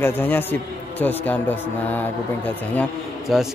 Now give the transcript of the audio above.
Gajahnya sip, jos gandos. Nah, kuping gajahnya jos.